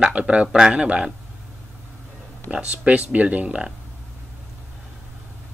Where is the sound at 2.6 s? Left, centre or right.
Right.